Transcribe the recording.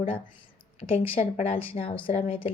కూడా టెన్షన్ పడాల్సిన అవసరం అయితే.